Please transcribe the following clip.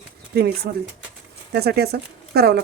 प्रीमिक्समधली. त्यासाठी असं करावं लागतं.